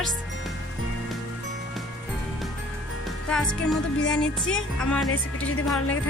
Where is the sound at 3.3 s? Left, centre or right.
Centre.